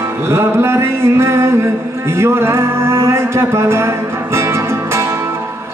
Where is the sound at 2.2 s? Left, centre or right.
Right.